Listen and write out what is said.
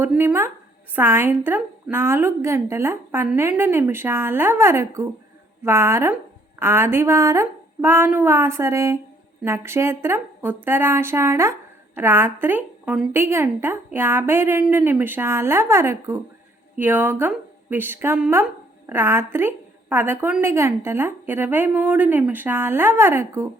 పూర్ణిమ సాయంత్రం 4:12 వరకు. వారం ఆదివారం భానువాసరే. నక్షత్రం ఉత్తరాషాఢ రాత్రి 1:52 వరకు. యోగం విష్కంభం రాత్రి 11:23 వరకు.